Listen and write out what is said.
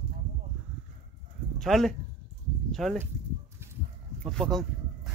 Charlie. Charlie. Bak bakalım.